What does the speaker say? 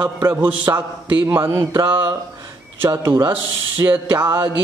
प्रभु शक्ति मंत्र चतुरस्य त्यागी।